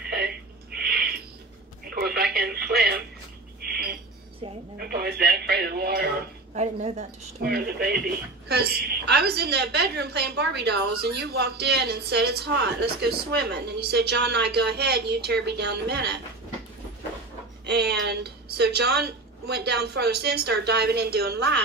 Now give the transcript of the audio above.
Okay. Of course, I can swim. See, I didn't know I've always been afraid of water. I didn't know that. Just When I was a baby. Because I was in the bedroom playing Barbie dolls, and you walked in and said, "It's hot, let's go swimming." And you said, "John and I go ahead, and you tear me down in a minute." And so John went down farther in and started diving in doing laps.